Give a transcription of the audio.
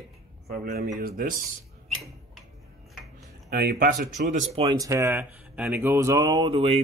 Probably let me use this. And you pass it through this point here, and it goes all the way